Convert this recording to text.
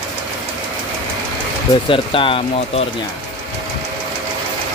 Beserta motornya.